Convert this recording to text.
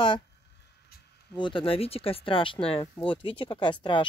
Вот она, видите, какая страшная. Вот, видите, какая страшная.